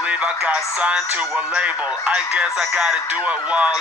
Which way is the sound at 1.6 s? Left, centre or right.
Right.